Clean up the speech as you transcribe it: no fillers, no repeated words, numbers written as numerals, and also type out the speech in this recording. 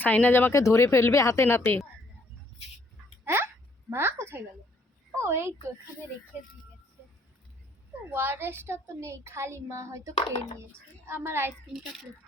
সাইনাজ আমাকে ধরে ফেলবে হাতে নাতে। হ্যাঁ, মা কোথায় গেল? ও এই তো এখানে রেখে দিয়ে গেছে। তো ওয়ারেসটা তো নেই, খালি মা হয়তো খেয়ে নিয়েছে। আমার আইসক্রিমটা।